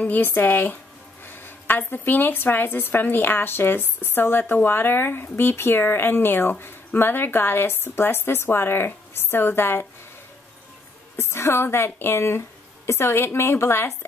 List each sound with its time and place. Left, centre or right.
0.0 s speech: left
11.1 s a woman's voice: left